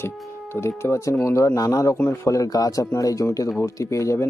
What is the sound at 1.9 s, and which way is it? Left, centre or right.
Speech, left.